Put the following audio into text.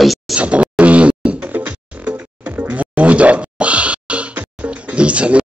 ليس طويل بودابا ليس.